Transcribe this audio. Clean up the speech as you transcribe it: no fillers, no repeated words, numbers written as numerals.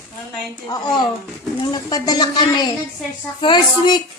193. Oo. Nung nagpadala kami. Nag-search ako. First week.